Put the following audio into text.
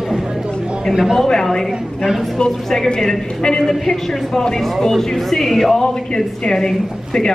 In the whole valley, none of the schools were segregated. And in the pictures of all these schools, you see all the kids standing together.